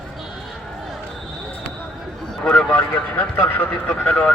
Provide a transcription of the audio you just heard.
করে বাড়িয়েছেন তার সতীর্থ খেলোয়াড়।